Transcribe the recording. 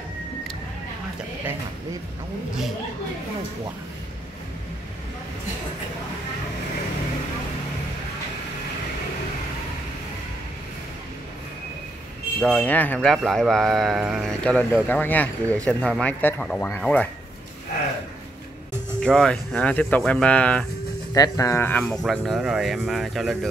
Đang làm clip nấu gì nó hoài. Rồi nha, em ráp lại và cho lên đường các bác nha. Chỉ vệ sinh thôi, máy test hoạt động hoàn hảo rồi. Rồi tiếp tục em test âm một lần nữa rồi em cho lên đường.